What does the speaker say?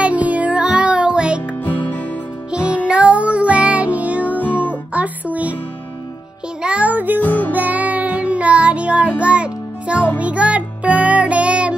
You are awake. He knows when you are asleep. He knows you've been naughty or good. So be good for him.